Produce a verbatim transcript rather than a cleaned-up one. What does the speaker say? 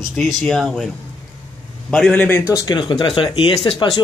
Justicia, bueno, varios elementos que nos cuentan la historia. Y este espacio